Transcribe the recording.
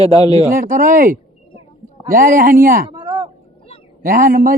દાવ લેવા. ડિક્લેર કરો એ. જા રેહાનિયા, રેહાન.